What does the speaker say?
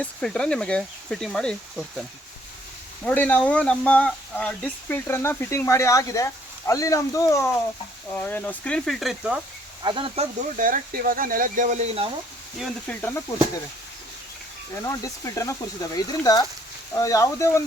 Disc filter ನಿಮಗೆ fitting ಮಾಡಿ ತೋರಿಸ್ತೇನೆ. ನೋಡಿ, ನಾವು ನಮ್ಮ ಡಿಸ್ಕ್ ಫಿಲ್ಟ್ರನ್ನು ಫಿಟ್ಟಿಂಗ್ ಮಾಡಿ ಆಗಿದೆ. ಅಲ್ಲಿ ನಮ್ಮದು ಏನು ಸ್ಕ್ರೀನ್ ಫಿಲ್ಟರ್ ಇತ್ತು, ಅದನ್ನು ತೆಗೆದು ಡೈರೆಕ್ಟ್ ಇವಾಗ ನೆಲದ ಲೆವೆಲಿಗೆ ನಾವು ಈ ಒಂದು ಫಿಲ್ಟ್ರನ್ನು ಕೂರಿಸಿದ್ದೇವೆ. ಏನು ಡಿಸ್ಕ್ ಫಿಲ್ಟ್ರನ್ನು ಕೂರಿಸಿದ್ದೇವೆ. ಇದರಿಂದ ಯಾವುದೇ ಒಂದು.